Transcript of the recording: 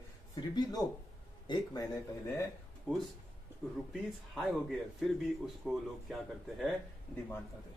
फिर भी लोग एक महीने पहले उस रुपीज हाई हो गए, फिर भी उसको लोग क्या करते हैं? डिमांड करते हैं।